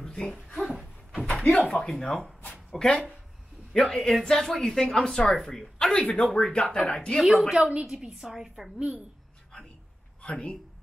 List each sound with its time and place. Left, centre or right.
0.0 s a sound: centre
1.3 s speech: left; by 2.3 s centre
2.8 s speech: centre
3.8 s speech: centre
5.9 s speech: left
7.2 s a woman's voice: centre
7.5 s a woman's voice: right
8.7 s a woman's voice: right
10.2 s speech: left